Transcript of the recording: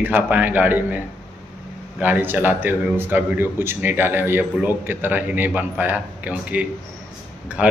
दिखा पाए गाड़ी में, गाड़ी चलाते हुए उसका वीडियो कुछ नहीं डाले। ये ब्लॉग के तरह ही नहीं बन पाया क्योंकि घर।